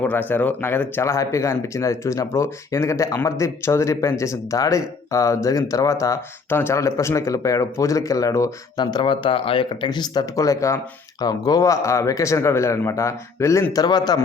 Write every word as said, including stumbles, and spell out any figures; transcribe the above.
కూడా రాశారు. నాకైతే చాలా హ్యాపీగా అనిపించింది అది చూసినప్పుడు. ఎందుకంటే అమర్దీప్ చౌదరి పైన చేసిన దాడి జరిగిన తర్వాత తను చాలా డిప్రెషన్లోకి వెళ్ళిపోయాడు, పూజలకు వెళ్ళాడు. దాని తర్వాత ఆ యొక్క టెన్షన్స్ తట్టుకోలేక గోవా వెకేషన్ కూడా వెళ్ళాడనమాట. వెళ్ళిన తర్వాత.